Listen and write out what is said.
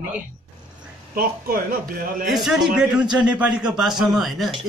टक्क होइन, यसरी भेट हुन्छ नेपालीको भाषामा होइन।